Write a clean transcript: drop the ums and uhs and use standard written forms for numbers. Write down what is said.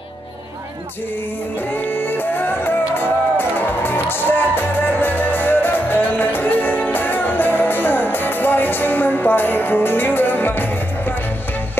ที่ ปล่อยทิ้งมันไปพรุ่งนี้เริ่มใหม่ทุกครั้ง